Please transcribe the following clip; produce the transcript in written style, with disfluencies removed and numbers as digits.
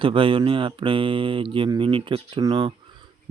ભાઈઓને આપણે જે મિની ટ્રેક્ટરનો.